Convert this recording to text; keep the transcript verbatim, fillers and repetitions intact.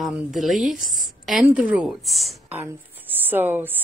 Um, the leaves and the roots. I'm so